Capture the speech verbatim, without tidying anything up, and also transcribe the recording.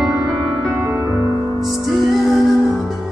Still.